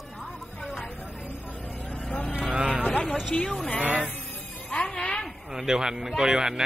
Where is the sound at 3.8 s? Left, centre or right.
Right.